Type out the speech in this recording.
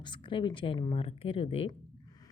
Subscribe ചെയ്യാനും മറക്കരുത്.